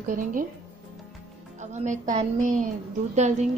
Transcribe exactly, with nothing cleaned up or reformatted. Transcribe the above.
करेंगे। अब हम एक पैन में दूध डाल देंगे।